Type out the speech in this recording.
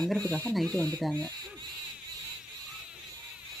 தங்குறதுக்காக night வந்துட்டாங்க.